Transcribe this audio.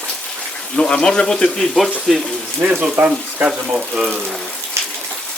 Ну, а може бути в тій бочці знизу там, скажімо,